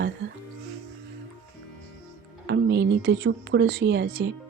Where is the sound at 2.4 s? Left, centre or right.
Right.